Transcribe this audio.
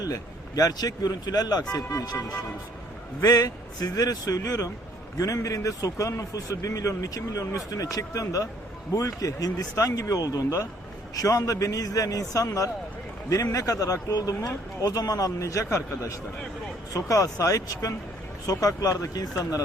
Gerçek görüntülerle aksetmeye çalışıyoruz. Ve sizlere söylüyorum, günün birinde sokağın nüfusu 1 milyonun 2 milyonun üstüne çıktığında, bu ülke Hindistan gibi olduğunda, şu anda beni izleyen insanlar benim ne kadar haklı olduğumu o zaman anlayacak arkadaşlar. Sokağa sahip çıkın, sokaklardaki insanlara.